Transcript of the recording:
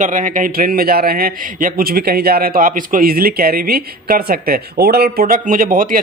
कर रहे हैं, कहीं ट्रेन में जा रहे हैं या कुछ भी कहीं जा रहे हैं, तो आप इसको ईजिली कैरी भी कर सकते हैं। ओवरऑल प्रोडक्ट मुझे बहुत ही